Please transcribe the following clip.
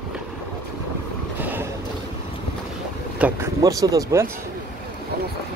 Так, Mercedes Benz.